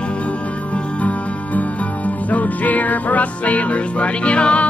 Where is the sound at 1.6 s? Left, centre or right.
Left.